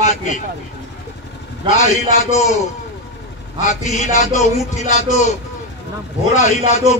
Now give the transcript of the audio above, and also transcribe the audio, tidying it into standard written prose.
के गाय हिला दो, हाथी हिला दो, ऊंट हिला दो, घोड़ा हिला दो।